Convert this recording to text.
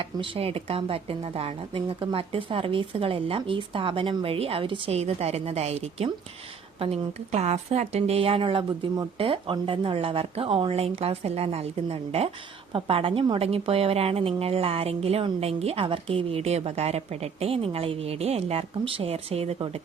Admission എടുക്കാൻ പറ്റുന്നതാണ്. നിങ്ങൾക്ക് മറ്റ് സർവീസുകളെല്ലാം ഈ സ്ഥാപനം വഴി അവർ ചെയ്തു തരുന്നതായിരിക്കും. അപ്പോൾ നിങ്ങൾക്ക് ക്ലാസ് അറ്റൻഡ് ചെയ്യാനുള്ള ബുദ്ധിമുട്ട് ഉണ്ടെന്നുള്ളവർക്ക് ഓൺലൈൻ ക്ലാസ് എല്ലാം നൽകുന്നുണ്ട്. അപ്പോൾ പഠനം മുടങ്ങിപ്പോയവരാണ് നിങ്ങളിൽ ആരെങ്കിലും ഉണ്ടെങ്കിൽ അവർക്ക് ഈ വീഡിയോ ഉപകാരപ്പെടട്ടെ. നിങ്ങൾ ഈ വീഡിയോ എല്ലാവർക്കും ഷെയർ ചെയ്ത് കൊടുക്കുക.